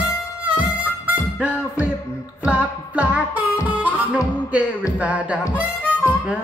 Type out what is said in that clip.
Now flip and flop and fly, don't care if I die.